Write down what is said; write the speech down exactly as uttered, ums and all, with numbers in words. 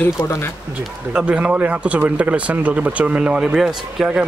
Cotton है जी। अब देखने वाले यहाँ कुछ विंटर कलेक्शन जो कि बच्चों में मिलने वाली है। भैया क्या क्या।